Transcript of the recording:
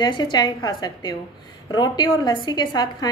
जैसे चाहे खा सकते हो। रोटी और लस्सी के साथ खाएं।